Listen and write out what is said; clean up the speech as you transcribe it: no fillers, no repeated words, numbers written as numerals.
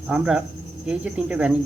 আমরা এই যে তিনটে।